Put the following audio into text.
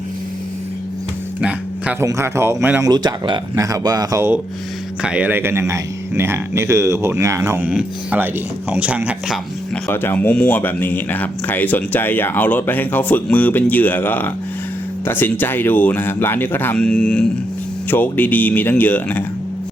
นะค่าทงค่า torque ไม่ต้องรู้จักแล้วนะครับ ว่าเขา ไขอะไรกันยังไงเนี่ยฮะนี่คือผลงานของอะไรดีของช่างหัดทำนะเขาจะมั่วๆแบบนี้นะครับ ใครสนใจอยากเอารถไปให้เขาฝึกมือเป็นเหยื่อก็ ตัดสินใจดูนะครับ ร้านนี้ก็ทำโช้คดีๆ มีตั้งเยอะนะฮะ